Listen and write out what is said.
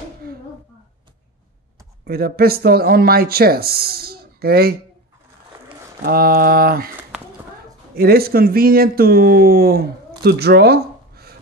With a pistol on my chest. Okay. It is convenient to draw.